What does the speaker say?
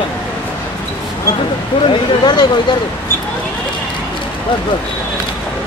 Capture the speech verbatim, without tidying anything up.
इधर देखो, इधर देखो। बस बस।